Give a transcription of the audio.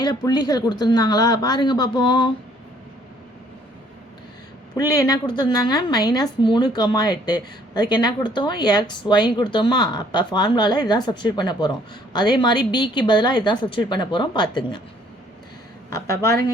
மேலே புள்ளிகள் கொடுத்துருந்தாங்களா? பாருங்க பார்ப்போம். புள்ளி என்ன கொடுத்துருந்தாங்க? -3, 8. அதுக்கு என்ன கொடுத்தோம்? X Y கொடுத்தோமா? அப்போ ஃபார்முலாவில் இதுதான் சப்ஸ்டியூட் பண்ண போகிறோம். அதே மாதிரி பிக்கு பதிலாக இதுதான் சப்ஸ்டியூட் பண்ண போகிறோம், பார்த்துங்க. அப்போ பாருங்கள்.